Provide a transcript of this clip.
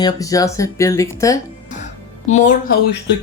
Yapacağız hep birlikte. Mor havuçlu.